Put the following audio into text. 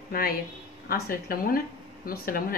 معايا عصره ليمونه، نص ليمونه.